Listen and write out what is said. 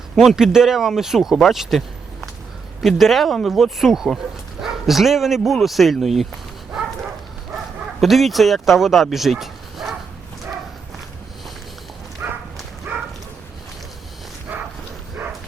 Вон під деревами сухо, бачите? Під деревами от сухо. Зливи не було сильної. Подивіться, як та вода біжить.